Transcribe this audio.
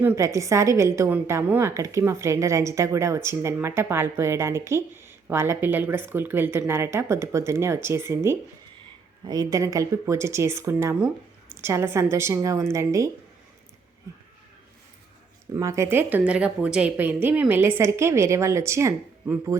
మేము ప్రతిసారి వెళ్తూ ఉంటాము అక్కడికి. మా ఫ్రెండ్ రంజిత కూడా వచ్చిందనమాట పాలు పోయడానికి. వాళ్ళ పిల్లలు కూడా స్కూల్కి వెళ్తున్నారట. పొద్దు పొద్దున్నే వచ్చేసింది. ఇద్దరం కలిపి పూజ చేసుకున్నాము. చాలా సంతోషంగా ఉందండి. మాకైతే తొందరగా పూజ అయిపోయింది. మేము వెళ్ళేసరికి వేరే వాళ్ళు వచ్చి పూజ.